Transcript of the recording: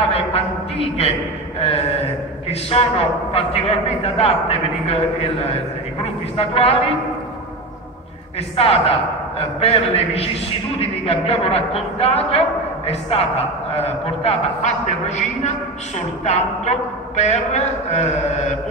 Antiche che sono particolarmente adatte per i gruppi statuari, è stata, per le vicissitudini che abbiamo raccontato, è stata portata a Terracina soltanto per